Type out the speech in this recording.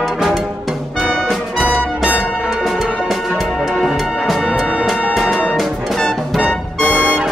(no speech)